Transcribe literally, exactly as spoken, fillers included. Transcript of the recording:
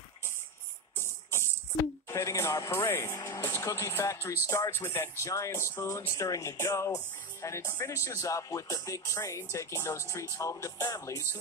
Participating in our parade. Its cookie factory starts with that giant spoon stirring the dough, and it finishes up with the big train taking those treats home to families who